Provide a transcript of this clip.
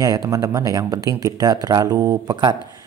Ya teman-teman, yang penting tidak terlalu pekat.